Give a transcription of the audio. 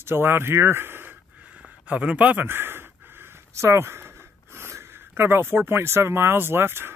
Still out here huffing and puffing. So, got about 4.7 miles left.